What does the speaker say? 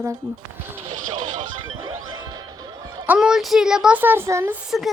Bırakma. Ama ultiyle basarsanız sıkıntı.